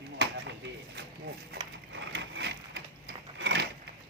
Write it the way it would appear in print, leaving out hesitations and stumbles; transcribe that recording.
นิมนต์ครับหลวงพี่